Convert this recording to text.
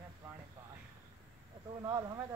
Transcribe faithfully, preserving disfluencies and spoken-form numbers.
पानी पा। तो नाल हमें।